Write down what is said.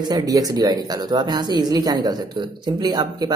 है, dx dy निकालो। तो आप यहाँ से इजीली क्या निकाल सकते हो, सिंपली आपके पास।